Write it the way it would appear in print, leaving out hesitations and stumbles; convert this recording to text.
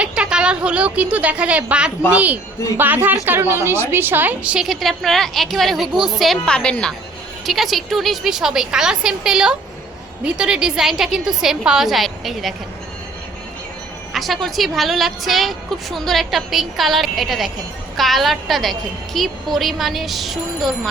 একটা কালার হলেও কিন্তু দেখা যায় বাঁধনি বাঁধার কারণে 19-20 হয়, সেক্ষেত্রে আপনারা একেবারে হুবহু সেম পাবেন না, ঠিক আছে? একটু 19-20 হবে, কালার সেম পেলেও ভিতরে ডিজাইনটা কিন্তু সেম পাওয়া যায়। এই যে দেখেন, আশা করছি ভালো লাগছে। খুব সুন্দর একটা পিঙ্ক কালার। এটা দেখেন, কালারটা দেখেন কি পরিমাণে সুন্দর।